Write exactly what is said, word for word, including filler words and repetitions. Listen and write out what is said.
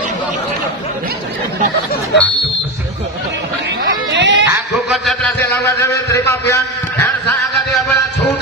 Aku konsentrasi lawan Dewi terima Pian. Elsa angkat tiga bola.